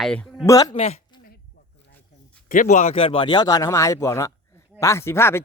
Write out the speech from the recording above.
เบิดแม่ เก็บบัวก็เกิดบ่เดี๋ยวตอนเขามาให้ปวกเนาะไปสิพาไป